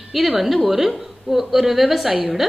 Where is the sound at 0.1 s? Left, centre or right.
Centre.